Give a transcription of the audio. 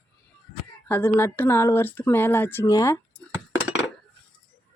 அது நட்டு 4 வருஷத்துக்கு மேலே ஆச்சுங்க.